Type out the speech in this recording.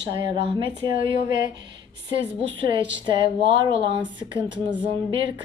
Aşağıya rahmet yağıyor ve siz bu süreçte var olan sıkıntınızın bir